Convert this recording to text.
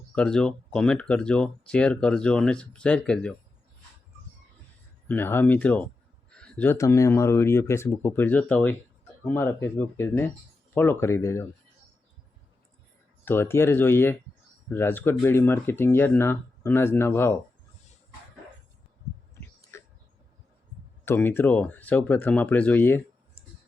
કરજો, કોમેન્ટ કરજો, શેર કરજો અને સબસ્ક્રાઈબ કરજો. અને હા મિત્રો, જો તમે અમારો વીડિયો ફેસબુક ઉપર જોતા હોય તો અમારા ફેસબુક પેજને ફોલો કરી દેજો. તો અત્યારે જોઈએ રાજકોટ બેડી માર્કેટિંગ યાર્ડના અનાજના ભાવ. તો મિત્રો, સૌપ્રથમ આપણે જોઈએ.